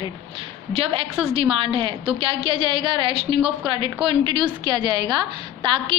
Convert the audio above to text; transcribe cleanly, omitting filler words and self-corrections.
जब excess demand है तो क्या किया जाएगा, rationing of credit को इंट्रोड्यूस किया जाएगा ताकि।